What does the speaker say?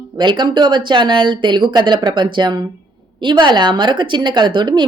Welcome to our channel Telugu కథల ప్రపంచం. ఇవాళ మరొక చిన్న కథతోటి మీ